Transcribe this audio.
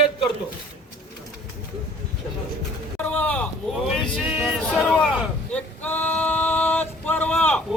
करतो. सर्व ओबीसी सर्व. एकच पर्व.